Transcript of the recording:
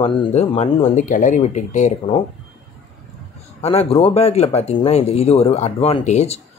வந்து மண் வந்து கிளறி விட்டுக்கிட்டே இருக்கணும். ஆனால் க்ரோ பேக்கில் பார்த்திங்கன்னா இது ஒரு அட்வான்டேஜ்.